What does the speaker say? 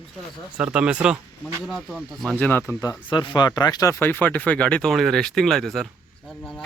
ನಮಸ್ಕಾರ sir. Sir, ತಮ್ಮ ಹೆಸರು? ಮಂಜುನಾಥ್ ಅಂತ ಸರ್. ಮಂಜುನಾಥ್ ಅಂತ. Sir, track star 545 ಗಾಡಿ ತೊಗೊಂಡಿದ್ದಾರೆ, ಎಷ್ಟು ತಿಂಗಳಾಯ್ತು ಸರ್? ಸರ್, ನಾನು.